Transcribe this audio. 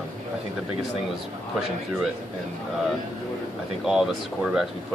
I think the biggest thing was pushing through it, and I think all of us as quarterbacks, we